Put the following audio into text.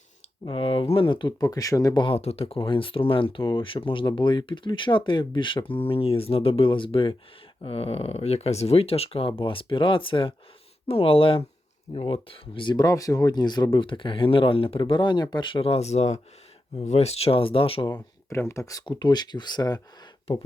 В мене тут поки що небагато такого інструменту, щоб можна було її підключати. Більше б мені знадобилась би якась витяжка або аспірація. Ну, але от зібрав сьогодні, зробив таке генеральне прибирання перший раз за весь час, да, що прям так з куточків все.